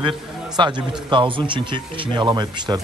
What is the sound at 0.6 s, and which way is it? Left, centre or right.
Speech, centre.